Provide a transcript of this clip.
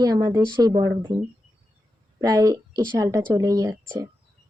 আমাদের সেই বড়দিন, প্রায় এই সালটা চলেই যাচ্ছে।